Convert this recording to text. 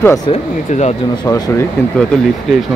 আছে নিচে যাওয়ার জন্য সরাসরি, কিন্তু হয়তো লিফটে এই সময়।